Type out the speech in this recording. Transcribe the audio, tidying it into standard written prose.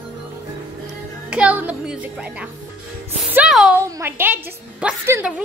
Killing the music right now. So, my dad just busting the